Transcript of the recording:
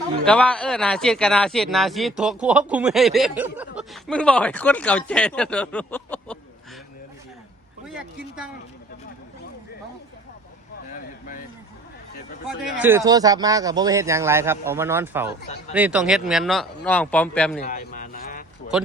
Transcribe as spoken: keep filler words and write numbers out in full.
ก็ว่าเออนาซีดกับนาซีดนาซีดตัวกูกูไม่ได้ มึงบอกให้คนเก่าใจนะ กูอยากกินจัง ซื้อโทรศัพท์มากับบ่ไปเฮ็ดหยังไรครับเอามานอนเฝ้า นี่ต้องเฮ็ดเหมือนเนาะน้องปอมแปมนี่ คน